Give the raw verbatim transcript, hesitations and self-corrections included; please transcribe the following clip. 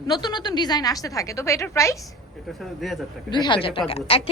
নতুন নতুন ডিজাইন আসতে থাকে। তবে এটার প্রাইস এটা হচ্ছে দুই হাজার টাকা। দুই হাজার টাকা। এক।